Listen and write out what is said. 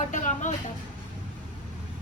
ऑटोगामा होतात.